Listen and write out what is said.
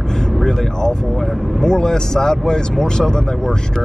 Really awful and more or less sideways, more so than they were straight.